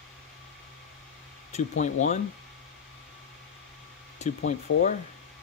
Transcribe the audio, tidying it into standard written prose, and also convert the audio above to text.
2.1, 2.4.